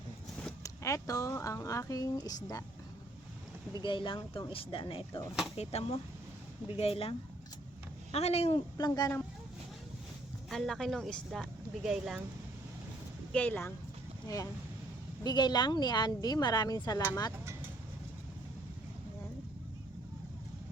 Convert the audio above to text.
Eto ang aking isda. Bigay lang itong isda na ito. Kita mo? Bigay lang. Akin na yung planggana. Ang laki ng isda. Bigay lang. Bigay lang. Ayan. Bigay lang ni Andy. Maraming salamat. Ayan.